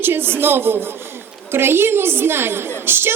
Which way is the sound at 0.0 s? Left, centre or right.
Right.